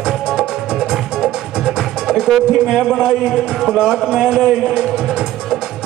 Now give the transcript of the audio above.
ایہہ کوٹھی میں بنائی، پلاٹ میں لئے۔